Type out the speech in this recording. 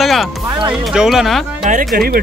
का जेवला ना? डायरेक्ट घरी.